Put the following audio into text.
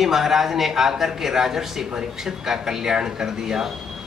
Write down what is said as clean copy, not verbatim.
महाराज ने आकर के राजर्षि परीक्षित का कल्याण कर दिया।